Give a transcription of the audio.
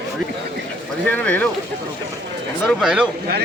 15,000 100 రూపాయలు.